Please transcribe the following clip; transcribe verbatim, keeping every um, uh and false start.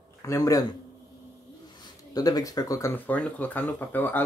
Lembrando, toda vez que você for colocar no forno, colocar no papel.